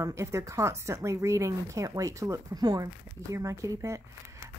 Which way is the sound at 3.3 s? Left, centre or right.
Right.